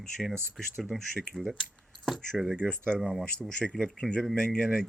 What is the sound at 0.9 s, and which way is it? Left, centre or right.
Speech, centre.